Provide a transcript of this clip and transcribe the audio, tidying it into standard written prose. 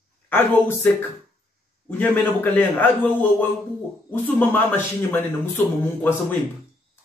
Adi wewe useka, unyemena bukalenga, adi wewe usumba ma mashinyi manene, musomba mu nkuasa muimpe.